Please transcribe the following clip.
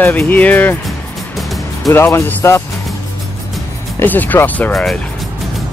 Over here with a whole bunch of stuff. Let's just cross the road.